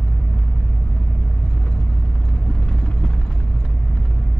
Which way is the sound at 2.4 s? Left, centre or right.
Left.